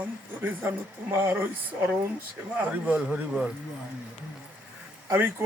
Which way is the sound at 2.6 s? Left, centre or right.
Centre.